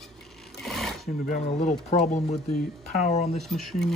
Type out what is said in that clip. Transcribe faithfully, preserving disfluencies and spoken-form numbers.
Seem to be having a little problem with the power on this machine.